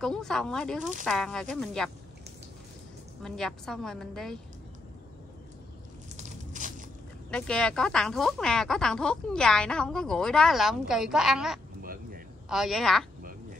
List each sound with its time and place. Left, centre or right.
0.0 s speech: centre
3.2 s speech: centre
6.1 s a sound: right
7.2 s speech: centre
11.8 s a sound: right
12.4 s speech: centre